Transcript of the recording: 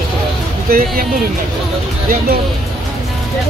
তো এক দৌড় না, এক দৌড়।